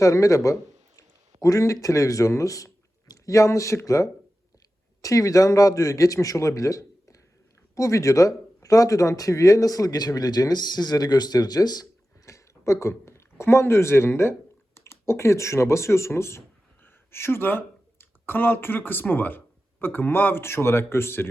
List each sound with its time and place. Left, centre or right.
0.0 s speech: left
12.2 s chewing: left
13.4 s speech: left